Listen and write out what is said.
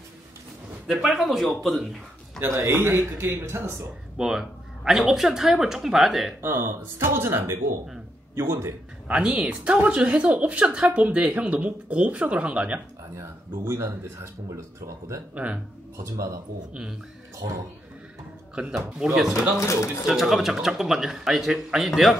내 빨간 옷이 없거든. 야, 나 AA 그 게임을 찾았어. 뭘? 아니, 옵션 타협을 조금 봐야 돼. 스타워즈는 안 되고 요건 돼. 아니, 스타워즈 해서 옵션 타협 보면 돼. 형 너무 고옵션으로 한 거 아니야? 아니야. 로그인하는데 40분 걸려서 들어갔거든? 응. 거짓말하고 응. 걸어. 건다고. 모르겠어. 야, 제 당근이 어딨어? 잠깐만요. 아니, 내가.